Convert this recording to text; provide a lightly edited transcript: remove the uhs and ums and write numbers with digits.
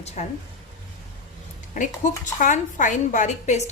छान आणि खूप छान फाईन बारीक पेस्ट.